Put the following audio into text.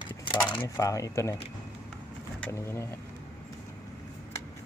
ปิดฝานี่ฝาอีกตัวหนึ่ง ตัวนี้นี่ฮะ